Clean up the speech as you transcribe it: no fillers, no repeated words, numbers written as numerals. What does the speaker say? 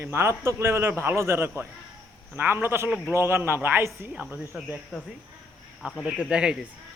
মারাত্মক লেভেলের ভালো যারা কয়। মানে আমরা তো আসলে ব্লগার না, আমরা আইছি, আমরা জিনিসটা দেখতেছি, আপনাদেরকে দেখাইতেছি।